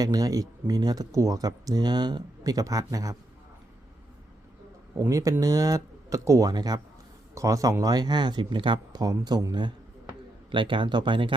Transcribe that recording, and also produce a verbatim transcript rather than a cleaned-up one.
กเนื้ออีกมีเนื้อตะกั่วกับเนื้อพิกพัดนะครับ องค์นี้เป็นเนื้อตะกั่วนะครับ ขอ สองร้อยห้าสิบ นะครับ พร้อมส่งนะ รายการต่อไปนะครับ